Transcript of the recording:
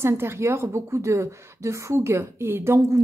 Intérieure, beaucoup de fougue et d'engouement.